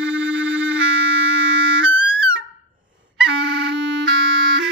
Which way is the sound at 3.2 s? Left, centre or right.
Right.